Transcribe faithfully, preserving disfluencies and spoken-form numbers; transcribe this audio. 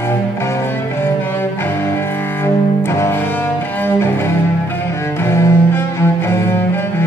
(no speech)